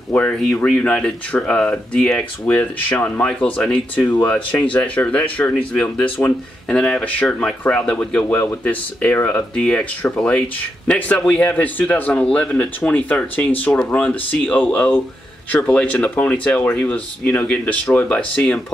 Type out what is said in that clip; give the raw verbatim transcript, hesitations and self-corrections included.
where he reunited uh, D X with Shawn Michaels. I need to uh, change that shirt. That shirt needs to be on this one, and then I have a shirt in my crowd that would go well with this era of D X Triple H. Next up, we have his two thousand eleven to twenty thirteen sort of run, the C O O Triple H in the ponytail, where he was, you know, getting destroyed by C M Punk.